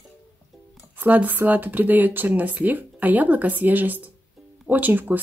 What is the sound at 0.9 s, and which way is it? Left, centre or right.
Speech, right.